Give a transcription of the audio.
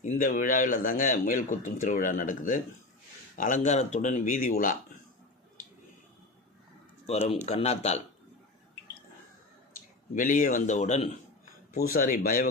இந்த விழாவில் தாங்க முயல் குத்தும் திருவிழா நடக்குது. அலங்காரத்துடன் வீதி உலா வரும் கண்ணாத்தாள் வெளியே வந்தவுடன் பூசாரி.